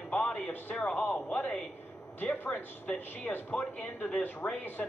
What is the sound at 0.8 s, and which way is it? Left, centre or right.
Speech, left.